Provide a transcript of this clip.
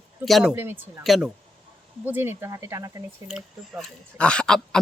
কেন? প্রবলেমে ছিলাম। কেন? বুঝিনি তো, হাতে টানাটানি ছিল, একটু প্রবলেম ছিল।